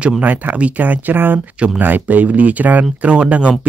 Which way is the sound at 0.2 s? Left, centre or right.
Right.